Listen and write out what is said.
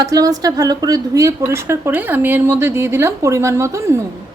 কাতলা মাছটা ভালো করে ধুয়ে পরিষ্কার করে আমি এর মধ্যে দিয়ে দিলাম পরিমাণ মতো নুন।